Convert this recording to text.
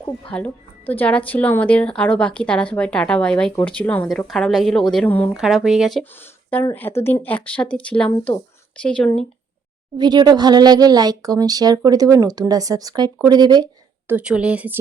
খুব ভালো। তো যারা ছিল আমাদের আরও বাকি, তারা সবাই tata bye bye করছিলো। আমাদেরও খারাপ লাগছিলো, ওদেরও মন খারাপ হয়ে গেছে, কারণ এতদিন একসাথে ছিলাম তো সেই জন্যে। ভিডিওটা ভালো লাগলে like, comment, share করে দেবে, নতুনরা সাবস্ক্রাইব করে দেবে। তো চলে এসেছি।